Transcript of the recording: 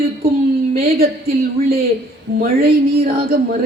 இருக்கும் மேகத்தில் உள்ளே மழை நீராக.